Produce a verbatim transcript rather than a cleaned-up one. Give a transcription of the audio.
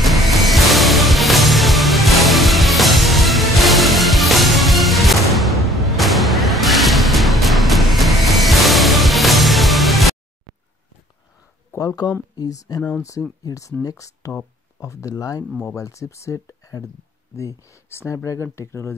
Qualcomm is announcing its next top-of-the-line mobile chipset at the Snapdragon Technology.